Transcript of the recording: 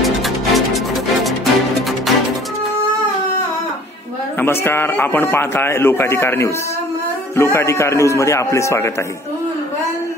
नमस्कार, आपण पाहताय लोकाधिकार न्यूज. लोकाधिकार न्यूज मध्ये आपले स्वागत आहे.